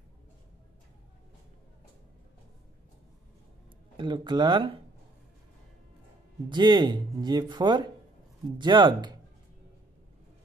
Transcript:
Yellow color. J, J for jug.